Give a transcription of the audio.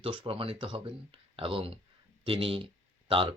নির্দোষ প্রমাণিত হবেন এবং তিনি তার।